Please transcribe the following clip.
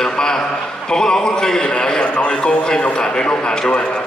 มากๆเพราะพวกเราคุ้นเคยกันอยู่แล้วอย่างน้องเลโก้เคยมีโอกาสได้ร่วมงานด้วยครับ